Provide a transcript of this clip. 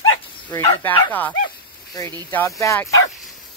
Rudy, back off. Rudy, dog back.